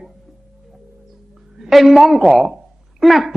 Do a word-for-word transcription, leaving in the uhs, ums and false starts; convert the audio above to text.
Ing mangka.